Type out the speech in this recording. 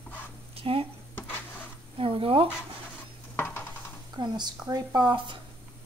Okay, there we go. I'm going to scrape off.